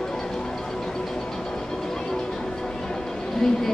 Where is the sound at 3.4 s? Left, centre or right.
Centre.